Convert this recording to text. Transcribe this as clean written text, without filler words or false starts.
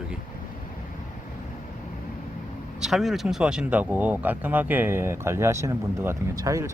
여기 차위를 청소하신다고 깔끔하게 관리하시는 분들 같은 경우 차위를.